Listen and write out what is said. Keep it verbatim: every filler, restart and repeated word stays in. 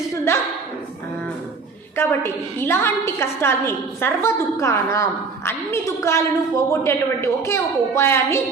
తెలుస్తుందా? ఆ, కాబట్టి ఇలాంటి కష్టాల్ని సర్వ దుఃఖానాం, అన్ని దుఃఖాలను పోగొట్టేటువంటి ఒకే ఒక ఉపాయాన్ని.